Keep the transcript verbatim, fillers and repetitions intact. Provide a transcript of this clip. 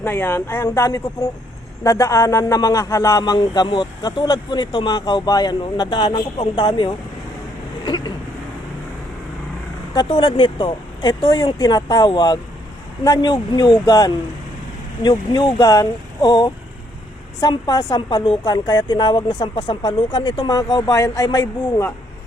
Na yan ay ang dami ko pong nadaanan na mga halamang gamot. Katulad po nito, mga kaubayan, no? Nadaanan ko po, ang dami, oh. Katulad nito, ito yung tinatawag na nyugnyugan. Nyugnyugan o sampa-sampalukan. Kaya tinawag na sampa-sampalukan. Ito, mga kaubayan, ay may bunga.